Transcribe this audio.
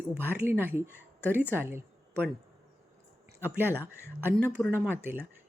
उभारली नाही तरी चालेल, पण आपल्याला अन्नपूर्णा मातेला.